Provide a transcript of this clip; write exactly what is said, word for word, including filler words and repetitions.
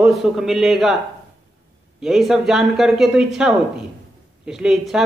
बहुत सुख मिलेगा, यही सब जान करके तो इच्छा होती है। इसलिए इच्छा।